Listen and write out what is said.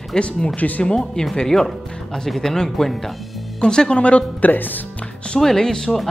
es muchísimo inferior, así que tenlo en cuenta. Consejo número 3. Sube el ISO.